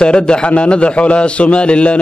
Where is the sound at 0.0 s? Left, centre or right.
Left.